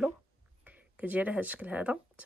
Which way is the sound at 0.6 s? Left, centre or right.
Right.